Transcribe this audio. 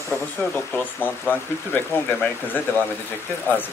Profesör Doktor Osman Turan Kültür ve Kongre Merkezi'ne devam edecektir. Arz.